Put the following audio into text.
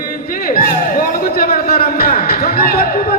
మూల కూర్చోబెడతారమ్మా. దొంగ బొట్లు.